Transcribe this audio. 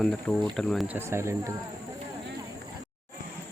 Total మంచిగా సైలెంట్గా.